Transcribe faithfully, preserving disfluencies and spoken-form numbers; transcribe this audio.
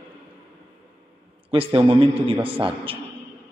Questo è un momento di passaggio.